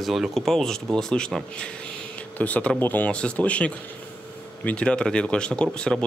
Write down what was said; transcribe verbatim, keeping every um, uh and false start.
Сделал легкую паузу, чтобы было слышно. То есть отработал у нас источник. Вентилятор где-то, конечно, на корпусе работает.